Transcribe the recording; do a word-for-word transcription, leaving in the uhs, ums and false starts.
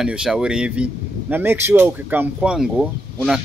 Ni ushauri hivi, na make sure ukikam kwangu una.